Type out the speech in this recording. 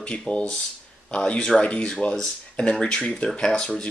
People's user IDs was, and then retrieve their passwords.